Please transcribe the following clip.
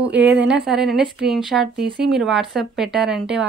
ఏదైనా సరేనండి, screen shot తీసి మీరు వాట్సాప్ పెట్టారంటే.